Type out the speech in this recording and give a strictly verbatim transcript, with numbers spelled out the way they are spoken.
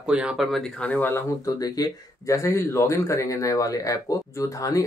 आपको यहाँ पर मैं दिखाने वाला हूँ। तो देखिए जैसे ही लॉगिन करेंगे नए वाले ऐप को, जोधानी।